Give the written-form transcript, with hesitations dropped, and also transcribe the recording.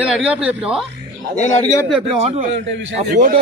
నేను అడిగినప్పుడు చెప్పినావా? నేను అడిగినప్పుడు చెప్పినావా అంటున్నా. ఆ ఫోటో.